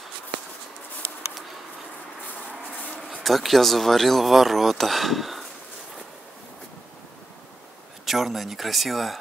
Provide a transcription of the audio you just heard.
Так я заварил ворота. Черная, некрасивая.